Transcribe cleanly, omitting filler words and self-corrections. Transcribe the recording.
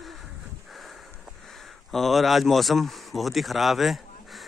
और आज मौसम बहुत ही ख़राब है।